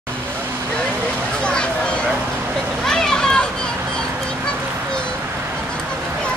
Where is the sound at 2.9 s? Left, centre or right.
Centre.